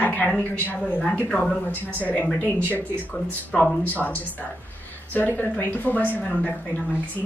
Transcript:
Academic విషయాల్లో ఎలాంటి problem వచ్చినా సార్ ఎంబటే ఇనిషియేట్ తీసుకొని ప్రాబ్లమ్ని సాల్వ్ చేస్తారు. సార్ ఇక్కడ 24/7 ఉండకపోయినా మనకి.